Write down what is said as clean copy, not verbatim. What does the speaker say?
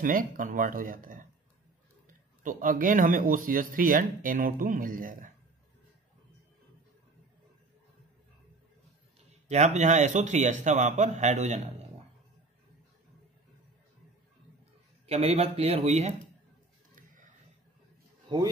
में कन्वर्ट हो जाता है। तो अगेन हमें OCH3 and NO2 मिल जाएगा। यहाँ पे जहाँ SO3H था वहां पर हाइड्रोजन आ जाएगा। क्या मेरी बात क्लियर हुई है? हुई।